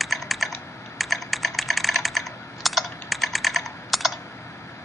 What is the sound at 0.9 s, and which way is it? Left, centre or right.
Computer keyboard, centre.